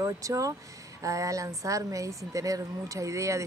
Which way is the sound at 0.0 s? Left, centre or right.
Right.